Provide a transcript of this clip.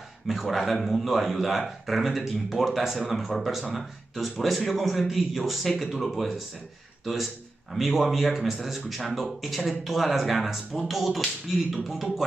mejorar al mundo, a ayudar, realmente te importa ser una mejor persona. Entonces, por eso yo confío en ti, yo sé que tú lo puedes hacer. Entonces, amigo o amiga que me estás escuchando, échale todas las ganas, pon todo tu espíritu, pon tu